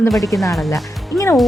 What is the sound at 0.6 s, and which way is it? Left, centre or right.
Speech, left.